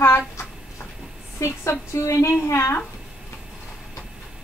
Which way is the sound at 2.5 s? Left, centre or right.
Left.